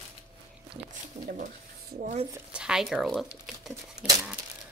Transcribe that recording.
It's number 4, the tiger. Look at this here.